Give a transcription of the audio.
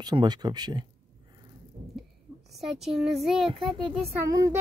Musun başka bir şey? Saçımızı yıka dedi, sabun.